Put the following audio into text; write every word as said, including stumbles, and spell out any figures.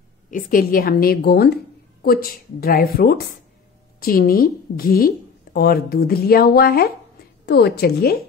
इसके लिए हमने गोंद, कुछ ड्राई फ्रूट्स, चीनी, घी और दूध लिया हुआ है। तो चलिए।